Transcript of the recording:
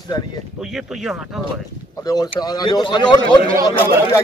जा रही है। तो ये हटा हुआ है। अब और।